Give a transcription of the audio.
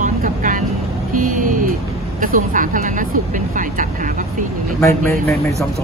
กับการที่กระทรวงสาธารณสุขเป็นฝ่ายจัดหาวัคซีนอยู่ใน ไม่ซ้ำซ้อน.